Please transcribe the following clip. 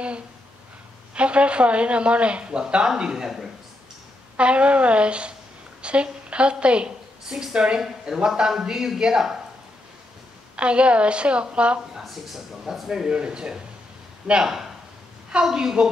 Have breakfast in the morning. What time do you have breakfast? I have breakfast 6:30. 6:30. And what time do you get up? I get up at 6 o'clock. Ah, 6 o'clock. That's very early too. Now, how do you go